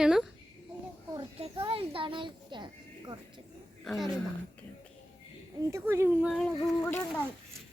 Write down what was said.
ആണോ? അല്ല, കുറച്ചൊക്കെ വലുതാണ്, കുറച്ചൊക്കെ ചെറുതാണ്. ഓക്കെ. എന്നിട്ട് കുരുമുളകും കൂടെ ഉണ്ടായി.